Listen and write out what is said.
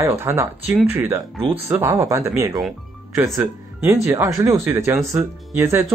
还有她那精致的如瓷娃娃般的面容。这次年仅26岁的姜思也在。